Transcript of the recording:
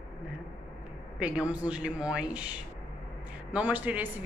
Né? Pegamos uns limões. Não mostrei nesse